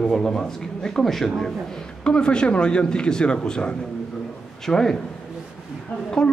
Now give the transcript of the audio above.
Con la maschera. E come scendevo? Come facevano gli antichi siracusani, cioè con